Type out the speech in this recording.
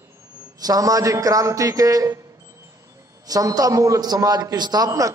सामाजिक क्रांति के समतामूलक समाज की स्थापना।